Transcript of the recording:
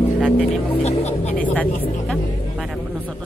La tenemos en estadística para nosotros.